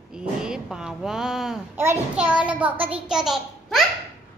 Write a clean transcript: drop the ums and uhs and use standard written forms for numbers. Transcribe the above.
এ বাবা। এবার ইচ্ছে হলো বকা দিচ্ছে দেখ। হ্যাঁ।